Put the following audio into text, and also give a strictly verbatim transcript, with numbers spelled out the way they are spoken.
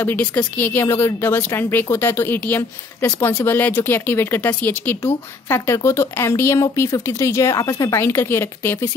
अभी डिस्कस किए कि हम लोग double strand break होता है तो A T M responsible है जो कि एक्टिवेट करता है C H K two factor को। तो M D M और P fifty three जो है आपस में बाइंड करके रखते हैं। फिर।